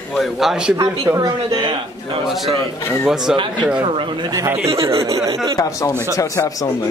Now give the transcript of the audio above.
Wait, what? I should be filming. Happy Corona Day. Yeah. What's up? What's up, Corona? Happy Corona Day. Happy Corona Day. Taps only. Toe taps only.